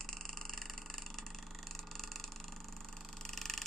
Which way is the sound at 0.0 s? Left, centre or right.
Centre.